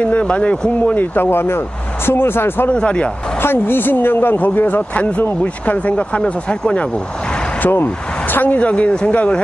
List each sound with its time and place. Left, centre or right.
0.0 s speech: left
1.1 s a woman's voice: left
2.7 s speech: left
3.3 s a woman's voice: left
7.6 s speech: left
8.5 s speech: left